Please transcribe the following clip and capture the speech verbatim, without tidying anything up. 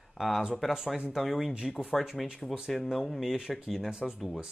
as operações, então eu indico fortemente que você não mexa aqui nessas duas.